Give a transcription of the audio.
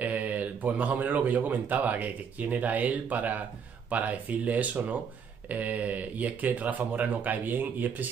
Pues más o menos lo que yo comentaba, que quién era él para decirle eso, ¿no? Y es que Rafa Mora no cae bien y es